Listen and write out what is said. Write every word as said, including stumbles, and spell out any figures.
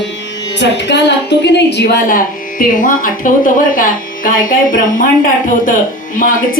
चटका लागतो की नाही जीवाला, तेव्हा आठवतं बरं का, काय काय ब्रह्मांड आठवतं मागचे.